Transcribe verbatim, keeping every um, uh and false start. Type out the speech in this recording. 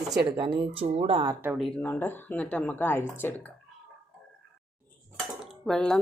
അരിച്ചെടുക്കാൻ ഈ ചൂടാറട്ടെ അവിടെ ഇരുന്നുകൊണ്ട്. എന്നിട്ട് നമുക്ക് അരിച്ചെടുക്കാം. വെള്ളം.